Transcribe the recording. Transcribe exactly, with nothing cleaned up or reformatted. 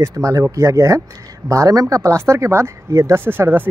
इस्तेमाल है वो किया गया है। बारह एम एम का प्लास्टर के बाद ये दस से साढ़े दस।